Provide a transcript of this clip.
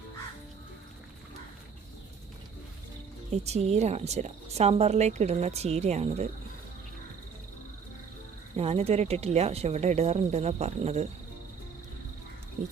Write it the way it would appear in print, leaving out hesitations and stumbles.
ഈ ചീര കാണിച്ചു തരാം. സാമ്പാറിലേക്ക് ഇടുന്ന ചീരയാണിത്. ഞാനിതുവരെ ഇട്ടിട്ടില്ല, പക്ഷെ ഇവിടെ ഇടാറുണ്ടെന്നാണ് പറഞ്ഞത്. ഈ